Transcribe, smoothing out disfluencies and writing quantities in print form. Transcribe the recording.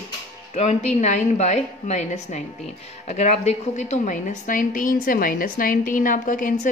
29 by -19। अगर आप देखोगे तो -19 से -19 आपका कैंसिल।